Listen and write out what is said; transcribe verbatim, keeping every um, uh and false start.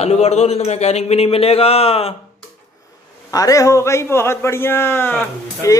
चालू कर दो, नहीं तो मैकेनिक भी नहीं मिलेगा। अरे हो गई, बहुत बढ़िया।